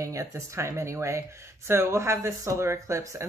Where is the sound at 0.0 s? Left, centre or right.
Right.